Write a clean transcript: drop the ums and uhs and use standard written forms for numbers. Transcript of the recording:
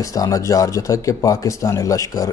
پاکستان ءَ جار جتگ کہ پاکستان ءِ لشکر۔